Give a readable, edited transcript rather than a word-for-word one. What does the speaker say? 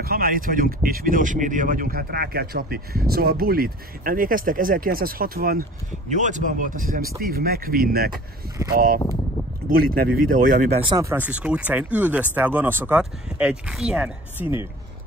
Ha már itt vagyunk és videós média vagyunk, hát rá kell csapni. Szóval Bullitt. Emlékeztek, 1968-ban volt azt hiszem Steve McQueennek a Bullitt nevű videója, amiben San Francisco utcáin üldözte a gonoszokat egy ilyen színű.